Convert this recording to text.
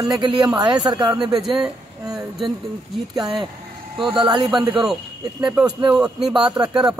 करने के लिए हम आए, सरकार ने भेजे, जिन जीत के आए हैं, तो दलाली बंद करो। इतने पे उसने उतनी बात रखकर।